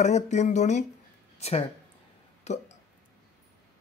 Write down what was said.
करेंगे 3 दूनी 6, तो।